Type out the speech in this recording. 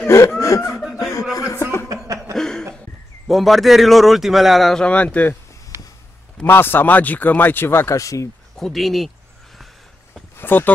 Bombardierilor, ultimele aranjamente. Masa magică, mai ceva ca și Houdini.